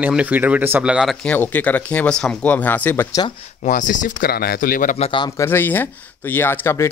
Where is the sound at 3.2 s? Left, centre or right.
Left.